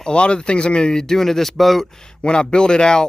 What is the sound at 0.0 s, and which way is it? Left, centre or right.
Speech, left.